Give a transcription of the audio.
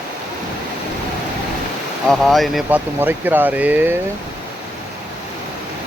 ஆஹா, என்னைய பார்த்து முறைக்கிறாரே.